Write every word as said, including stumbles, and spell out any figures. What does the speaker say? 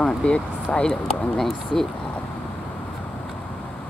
Gonna be excited when they see that.